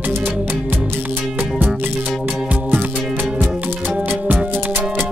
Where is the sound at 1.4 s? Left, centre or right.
Right.